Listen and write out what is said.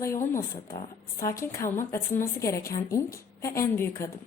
Olmasa da sakin kalmak atılması gereken ilk ve en büyük adım.